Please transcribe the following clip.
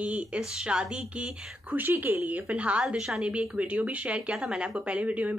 इस शादी की खुशी के लिए। फिलहाल दिशा ने भी एक वीडियो भी शेयर किया था, मैंने आपको पहले वीडियो में।